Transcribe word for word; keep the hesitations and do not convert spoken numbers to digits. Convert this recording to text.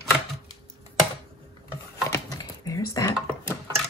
Okay, there's that.